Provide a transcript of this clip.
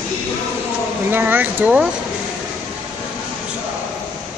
En dan rechtdoor.